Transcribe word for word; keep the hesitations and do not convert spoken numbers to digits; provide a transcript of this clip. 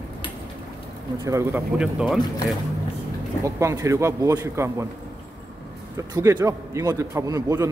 오늘 제가 여기다 뿌렸던, 예, 먹방 재료가 무엇일까 한번. 두 개죠. 잉어들 밥 오늘 뭐 줬?